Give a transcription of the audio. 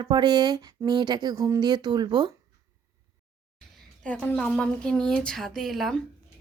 তারপরে মেয়েটাকে ঘুম দিয়ে তুলবো। এখন মাম্মামকে নিয়ে ছাদে এলাম।